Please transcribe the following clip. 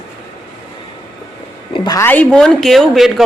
ভাই বোন কেউ বেড।